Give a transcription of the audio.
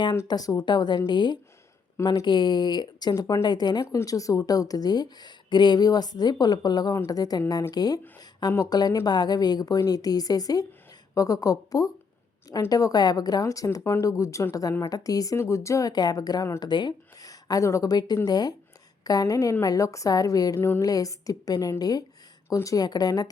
అంత సూట్ అవ్వదండి. మనకి చింతపండు అయితేనే కొంచెం సూట్ అవుతుంది, గ్రేవీ వస్తుంది, పుల్ల పుల్లగా ఉంటుంది తినడానికి. ఆ ముక్కలన్నీ బాగా వేగిపోయినాయి. తీసేసి ఒక కప్పు అంటే ఒక 50 గ్రాముల చింతపండు గుజ్జు ఉంటుంది అనమాట. తీసిన గుజ్జు ఒక 50 గ్రాములు ఉంటుంది. అది ఉడకబెట్టిందే, కానీ నేను మళ్ళీ ఒకసారి వేడి నూనెలో వేసి తిప్పానండి. కొంచెం ఎక్కడైనా.